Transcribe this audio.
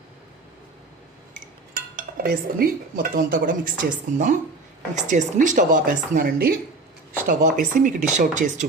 వేసుకుని మొత్తం అంతా కూడా మిక్స్ చేసుకుందాం. మిక్స్ చేసుకుని స్టవ్ ఆపేస్తున్నానండి. స్టవ్ ఆపేసి మీకు డిష్ అవుట్ చేసి.